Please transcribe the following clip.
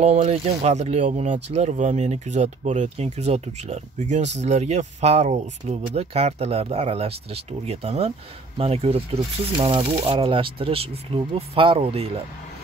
Assalomu alaykum, qadrli obunachilar va meni kuzatib borayotgan kuzatuvchilar. Bugun sizlarga Faro uslubida kartalarni aralashtirishni o'rgataman. Mana ko'rib turibsiz, mana bu aralashtirish uslubi Faro deyiladi.